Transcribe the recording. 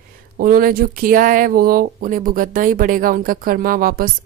उन्होंने जो किया है वो उन्हें भुगतना ही पड़ेगा, उनका कर्मा वापस।